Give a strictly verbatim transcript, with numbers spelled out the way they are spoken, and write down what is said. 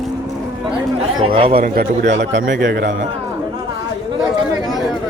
So வியாபாரம் கட்டுப்படியால் கம்மியாக கேட்குறாங்க.